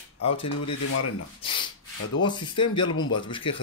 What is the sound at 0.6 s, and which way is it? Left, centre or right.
Speech, left.